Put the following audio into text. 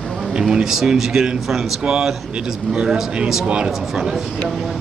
And as soon as you get it in front of the squad, it just murders any squad it's in front of.